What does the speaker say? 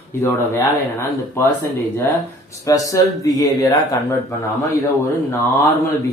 இதோட வேலை என்னன்னா, இந்த பர்சன்டேஜை ஸ்பெஷல் பிஹேவியரா கன்வெர்ட் பண்ணாம இதை ஒரு நார்மல்.